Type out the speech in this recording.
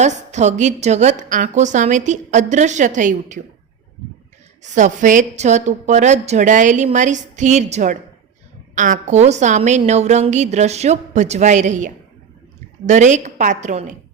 સ્થગિત જગત આંખો સામેથી અદૃશ્ય થઈ ઉઠ્યું. સફેદ છત ઉપર જ જડાયેલી મારી સ્થિર જડ આંખો સામે નવરંગી દ્રશ્યો ભજવાઈ રહ્યા. દરેક પાત્રોને.